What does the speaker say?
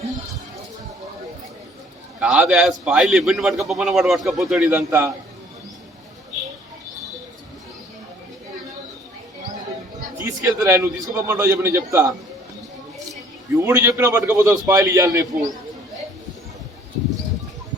కాదే, స్పాయిల్ ఎవరిని పట్టుకపోమన్నా వాడు పట్టుకపోతాడు. ఇదంతా తీసుకెళ్తారా? నువ్వు తీసుకుపోమంటావు చెప్పి నేను చెప్తా. ఎవడు చెప్పినా పట్టుకపోతావు స్పాయిల్ ఇయ్యాలి రేపు.